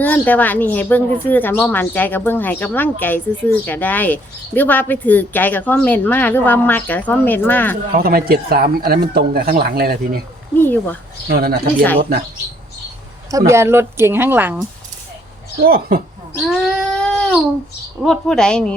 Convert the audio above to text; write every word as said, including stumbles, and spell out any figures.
นแต่ว่าอันนี้ให้เบิ่งซื่อๆกันบ่มั่นใจก็เบิ่งให้กำลังใจซื่อๆก็ได้ หรือว่าไปถือใจกับคอมเมนต์มาหรือว่ามักกับคอมเมนต์มา เขาทำไมเจ็ดสามอันนั้นมันตรงกับข้างหลังเลยล่ะทีนี้ มีอยู่บ่ เออนั่นน่ะทะเบียนรถนะ ทะเบียนรถเก่งข้างหลัง โอ้ อ้าวรถผู้ใดนี่